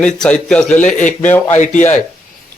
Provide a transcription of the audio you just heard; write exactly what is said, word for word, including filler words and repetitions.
साहित्य असलेले एकमेव I T I.